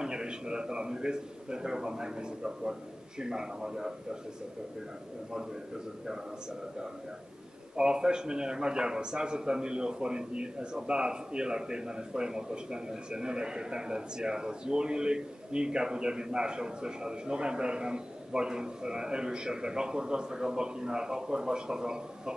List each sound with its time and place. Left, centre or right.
0.0 s a man's voice: centre
7.7 s a man's voice: right